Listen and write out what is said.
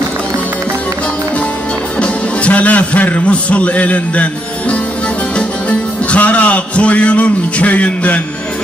Telafer Musul elinden, Kara koyunun köyünden.